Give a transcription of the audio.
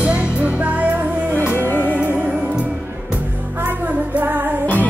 Take you by your hand. I'm gonna guide.